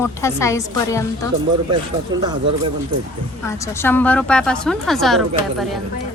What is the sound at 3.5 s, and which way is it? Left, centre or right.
A woman's voice, centre.